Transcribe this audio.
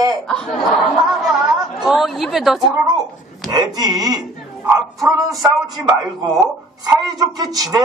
고마워. 입에 넣어. 뽀로로, 에디, 앞으로는 싸우지 말고 사이좋게 지내.